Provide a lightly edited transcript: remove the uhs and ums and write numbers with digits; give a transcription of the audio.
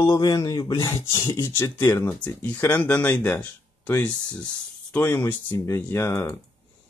Половиною, блядь, і 14. І хрен де найдеш. Тобто стоїмості, блядь, я.